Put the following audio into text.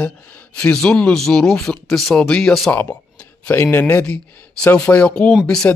في ظل ظروف اقتصادية صعبة، فإن النادي سوف يقوم بسداد.